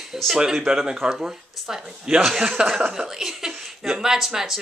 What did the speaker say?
Slightly better than cardboard? Slightly better. Yeah. Yeah, definitely. No, much, much.